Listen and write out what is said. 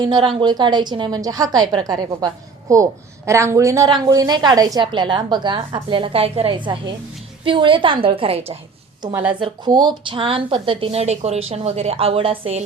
रांगोळी काढायची नाही म्हणजे हा काय प्रकार आहे बाबा? हो, रांगोळीनं रांगोळी नाही काढायची आपल्याला. बघा, आपल्याला काय करायचं आहे, पिवळे तांदूळ करायचे आहेत. तुम्हाला जर खूप छान पद्धतीनं डेकोरेशन वगैरे आवड असेल.